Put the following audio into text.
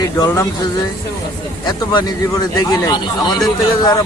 ঢল নামছে যে এত পানি জীবনে দেখি নাই। আমাদের থেকে যারা।